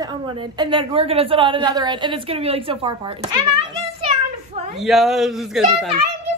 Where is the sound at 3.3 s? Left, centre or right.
Centre.